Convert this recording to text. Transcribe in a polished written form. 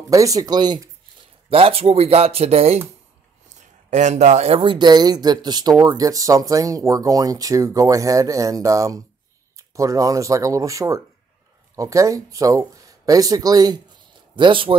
Basically, that's what we got today. And every day that the store gets something, we're going to go ahead and put it on as like a little short. Okay, so basically, this was.